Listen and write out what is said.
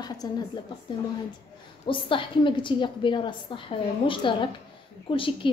هاد l'appartement هاد والسطح كما قلتي لي قبيلة راه السطح مشترك، كلشي.